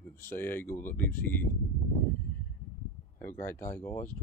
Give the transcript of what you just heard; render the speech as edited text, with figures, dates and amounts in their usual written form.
With a sea eagle that lives here. Have a great day, guys.